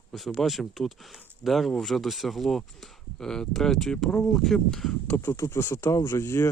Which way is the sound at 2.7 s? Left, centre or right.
Centre.